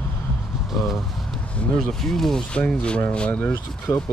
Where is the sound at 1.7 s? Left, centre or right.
Centre.